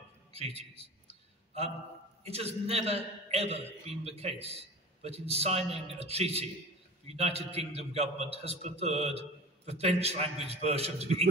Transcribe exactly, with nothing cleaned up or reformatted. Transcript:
Treaties. Um, it has never, ever been the case that in signing a treaty, the United Kingdom government has preferred the French language version to the